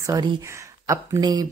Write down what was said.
Sorry, अपने।